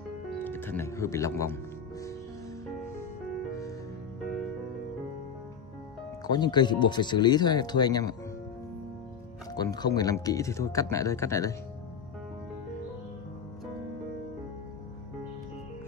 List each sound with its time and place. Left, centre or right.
0.4 s music: centre
6.2 s speech: centre
9.6 s speech: centre